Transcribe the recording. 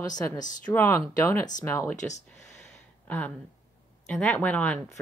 Of a sudden, the strong donut smell would just, and that went on for